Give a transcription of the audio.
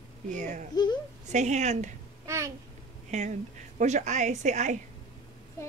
Yeah. Say hand. Hand. Hand. Where's your eye? Say eye.